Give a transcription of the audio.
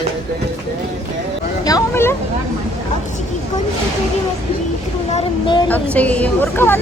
Ña̱xũxü̃ le? Akchigi konchigeri mepiri. Akchigi urka.